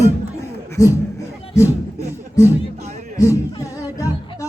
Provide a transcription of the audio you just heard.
Doctor.